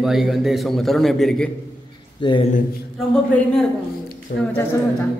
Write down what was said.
பாய்க்கு வந்து ஸோ உங்கள் தருணம் எப்படி இருக்குது? ரொம்ப பெருமையாக இருக்கும். சொல்லுங்க.